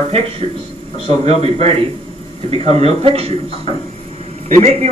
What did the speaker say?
Pictures, so they'll be ready to become real pictures. They make me